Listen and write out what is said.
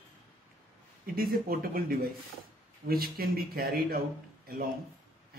It is a portable device which can be carried out along.